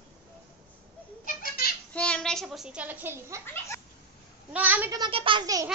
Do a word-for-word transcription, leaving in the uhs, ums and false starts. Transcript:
হ্যাঁ, আমরা এসে পড়ছি, চলো খেলি। হ্যাঁ না, আমি তোমাকে পাস দেই। হ্যাঁ।